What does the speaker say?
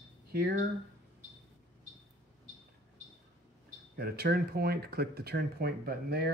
Here, got a turn point, click the turn point button there.